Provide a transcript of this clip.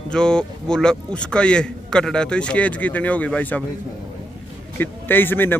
जो बुल है उसका ये कटड़ा है। तो इसकी एज कितनी होगी भाई साहब? कि 23 महीने।